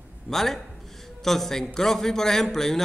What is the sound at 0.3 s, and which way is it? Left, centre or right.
Speech, centre.